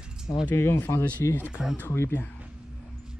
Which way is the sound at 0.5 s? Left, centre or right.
Left.